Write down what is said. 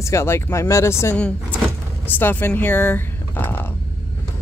It's got like my medicine stuff in here.